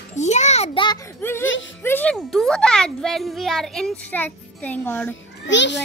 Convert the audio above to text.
Yeah, we should do that when we are interesting or we.